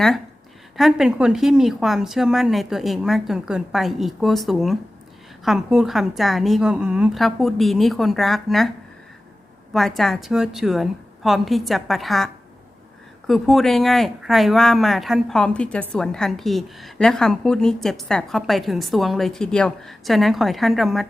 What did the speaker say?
นะ ท่านเป็นคนที่มีความเชื่อมั่นในตัวเองมากจนเกินไปอีโก้สูง คำพูดคำจานี่ก็ถ้าพูดดีนี่คนรักนะ วาจาเชื่อเฉือน พร้อมที่จะปะทะ คือพูดได้ง่ายใครว่ามาท่านพร้อมที่จะสวนทันที และคำพูดนี้เจ็บแสบเข้าไปถึงซวงเลยทีเดียว ฉะนั้นขอให้ท่านระมัด